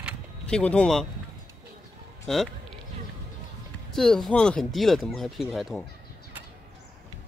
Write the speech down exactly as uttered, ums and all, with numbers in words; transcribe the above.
屁股痛吗？嗯？这放的很低了，怎么还屁股还痛？